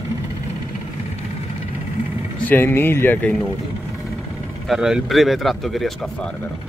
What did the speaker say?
Sia in miglia che in nodi, per il breve tratto che riesco a fare però.